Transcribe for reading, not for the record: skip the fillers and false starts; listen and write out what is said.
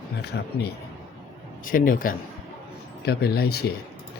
นะครับนี่ เช่นเดียวกัน ก็เป็นไล่เฉด